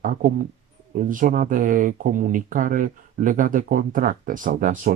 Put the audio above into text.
Acum, în zona de comunicare legat de contracte sau de a